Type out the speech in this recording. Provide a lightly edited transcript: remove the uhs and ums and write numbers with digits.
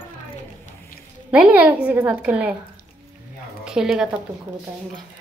नहीं ले जाएगा किसी के साथ खेलने? खेलेगा तब तुमको बताएंगे।